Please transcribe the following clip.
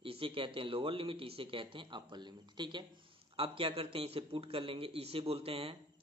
इसे कहते हैं लोअर लिमिट, इसे कहते हैं अपर लिमिट, ठीक है। अब क्या करते हैं, इसे पुट कर लेंगे, इसे बोलते हैं।